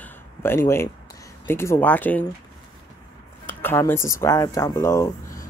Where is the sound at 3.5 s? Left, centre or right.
Centre.